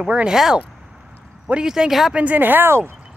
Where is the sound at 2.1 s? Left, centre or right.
Right.